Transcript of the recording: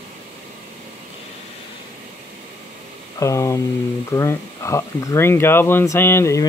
Green Goblin's hand, even